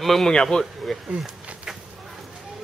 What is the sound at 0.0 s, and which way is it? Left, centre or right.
Speech, centre.